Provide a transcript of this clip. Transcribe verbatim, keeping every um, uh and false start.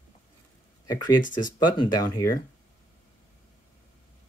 That creates this button down here.